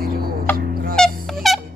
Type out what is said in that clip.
Сережа, красивый.